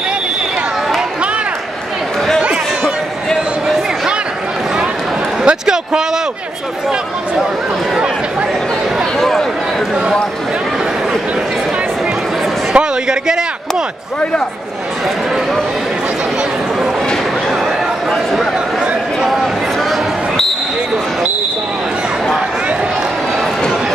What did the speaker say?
Let's go, Carlo. Carlo, you got to get out. Come on. Right up.